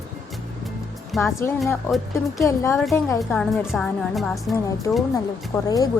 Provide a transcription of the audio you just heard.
Vaseline ഒട്ടുമിക്ക എല്ലാവരുടെയും കൈ കാണുന്ന ഒരു സാധനമാണ്. വാസ്ലിൻ ഏറ്റവും നല്ല കുറേ.